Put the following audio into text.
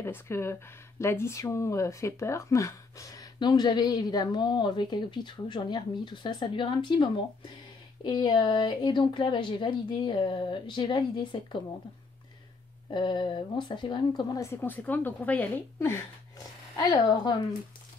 Parce que l'addition fait peur. Donc j'avais évidemment enlevé quelques petits trucs, j'en ai remis, tout ça, ça dure un petit moment. Et donc là, bah, j'ai validé cette commande. Bon, ça fait quand même une commande assez conséquente, donc on va y aller. Alors,